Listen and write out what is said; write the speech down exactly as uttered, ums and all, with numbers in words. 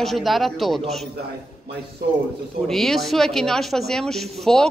Ajudar a todos. Por isso é que nós fazemos fogo.